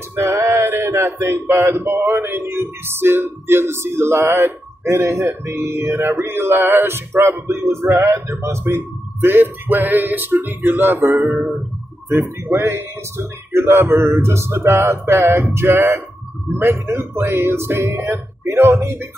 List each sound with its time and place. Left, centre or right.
0.2 s male singing: right
1.2 s speech: right